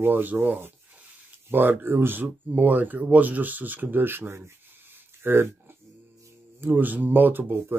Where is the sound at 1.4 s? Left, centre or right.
Right.